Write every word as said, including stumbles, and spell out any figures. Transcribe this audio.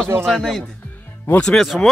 Mulți ani înainte. Mulțumesc frumos!